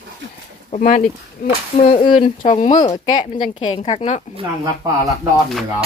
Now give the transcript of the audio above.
ประมาณอีกมื้ออื่นสองมื้อแกะมันจังแข็งคักเนาะ นั่งลัดป่าลัดดอนนี่ล่ะ.